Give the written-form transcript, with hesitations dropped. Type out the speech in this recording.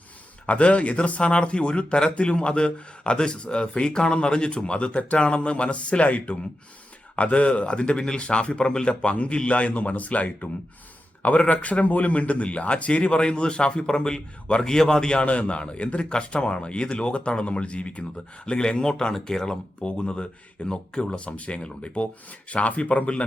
അത് എതിർ സ്ഥാനാർത്ഥി ഒരു തരത്തിലും അത് ഫേക്കാണെന്നറിഞ്ഞിട്ടും അത് തെറ്റാണെന്ന് മനസ്സിലായിട്ടും അതിന്റെ പിന്നിൽ ഷാഫി പറമ്പിലിന്റെ പങ്കില്ല എന്ന് മനസ്സിലായിട്ടും അവരൊരക്ഷരം പോലും മിണ്ടുന്നില്ല. ആ ചേരി പറയുന്നത് ഷാഫി പറമ്പിൽ വർഗീയവാദിയാണ് എന്നാണ്. എന്തൊരു കഷ്ടമാണ്! ഏത് ലോകത്താണ് നമ്മൾ ജീവിക്കുന്നത്, അല്ലെങ്കിൽ എങ്ങോട്ടാണ് കേരളം പോകുന്നത് എന്നൊക്കെയുള്ള സംശയങ്ങളുണ്ട്. ഇപ്പോൾ ഷാഫി പറമ്പിലിന്